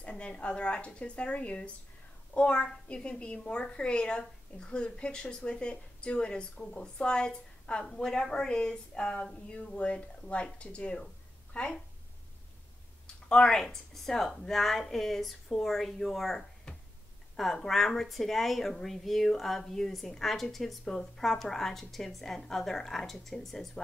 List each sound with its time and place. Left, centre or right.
0.0 s a woman's voice: centre
13.0 s speech: centre